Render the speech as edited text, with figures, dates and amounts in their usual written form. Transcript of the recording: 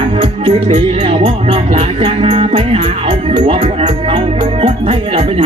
คิดดีแล้วบ่น้องหลา จั่งไปหาเอาผัวผู้นั้นเอา คนไทยละเป็นหยั